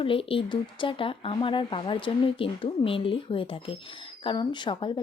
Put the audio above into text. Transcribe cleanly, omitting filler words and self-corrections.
এই দুধ চাটা আমার আর বাবার জন্যই কিন্তু মেনলি হয়ে থাকে, কারণ সকালবেলা।